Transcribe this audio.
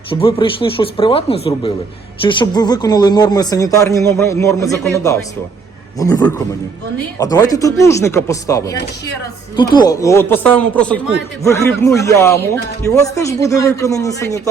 Щоб ви прийшли, щось приватне зробили? Чи щоб ви виконали норми санітарні норми Вони законодавства? Вони виконані. Вони А давайте тут нужника поставимо. Я ще раз Тут от поставимо просто таку Ви маєте право вигрібну яму, взагалі, да, і у вас теж буде виконані санітарні.